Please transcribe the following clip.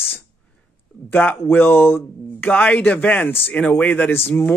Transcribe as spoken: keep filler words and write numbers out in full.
That will guide events in a way that is more